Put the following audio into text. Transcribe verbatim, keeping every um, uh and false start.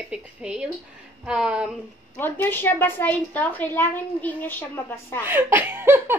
Epic fail. Um, Huwag niyo siya basahin to. Kailangan hindi niyo siya mabasa.